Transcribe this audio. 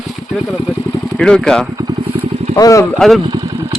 ಇಳುಕಲ್ಲ. ಇಳುಕ. ಹೌದು, ಅದ್ರ.